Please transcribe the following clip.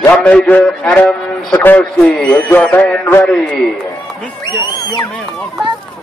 Drum Major Adam Sikorsky, is your band ready?